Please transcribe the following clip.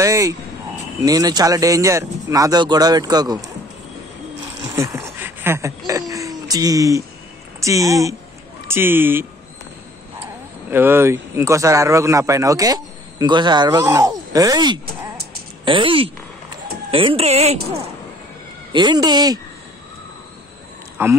ఏయ్, నేను చాలా డేంజర్, నాతో గొడవ పెట్టుకోకు. చీ చీ చీ. ఓయ్, ఇంకోసారి అరవకు నా పైన, ఓకే? ఇంకోసారి అరవకు నా. ఏయ్ ఏయ్, ఏంటి ఏంటి? అమ్మ.